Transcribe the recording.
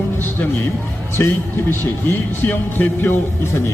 시장님, JTBC 이수영 대표 이사님.